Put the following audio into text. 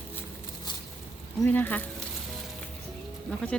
นี่นะคะ เราก็จะ